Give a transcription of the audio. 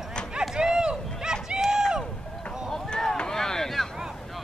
That's you! That's you! Nice.